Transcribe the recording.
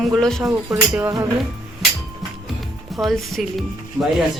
গুলো সব উপরে দেওয়া হবে, ফলস সিলিং। বাইরে আছে।